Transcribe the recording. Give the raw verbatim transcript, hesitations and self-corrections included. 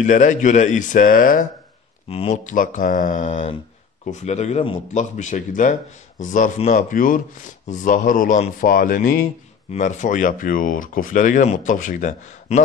Kufilere göre ise mutlakan. Kufilere göre mutlak bir şekilde zarf ne yapıyor? Zahir olan faalini merfu yapıyor. Kufilere göre mutlak bir şekilde.